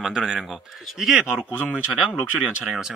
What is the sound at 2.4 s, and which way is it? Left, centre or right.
Speech, centre.